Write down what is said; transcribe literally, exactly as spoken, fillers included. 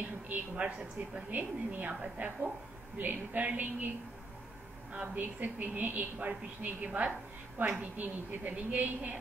हम एक बार सबसे पहले धनिया पत्ता को ब्लेंड कर लेंगे। आप देख सकते हैं एक बार पीसने के बाद क्वांटिटी नीचे चली गई है।